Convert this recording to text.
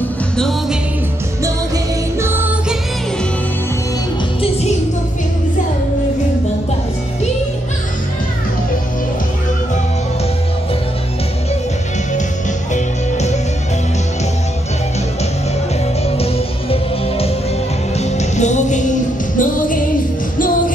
Nog ein, nog ein, nog ein. 't Is hier toch veel gezelliger dan thuis. Yeeha! Nog ein, nog ein, nog